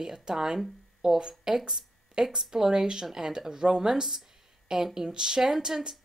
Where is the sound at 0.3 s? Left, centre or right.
Centre.